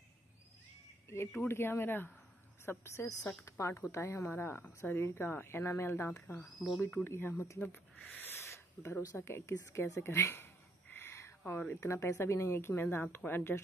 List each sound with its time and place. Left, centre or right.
1.0 s speech: left
6.4 s speech: centre
7.1 s speech: left
7.6 s speech: left
8.3 s a sound: left
9.1 s speech: left
10.2 s a sound: left
11.8 s speech: left